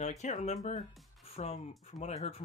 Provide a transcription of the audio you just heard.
Now, I can't remember from what I heard from